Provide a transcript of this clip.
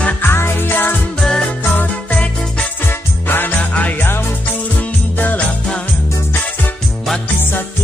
Ayam berkotek, anak ayam turun delapan, mati satu.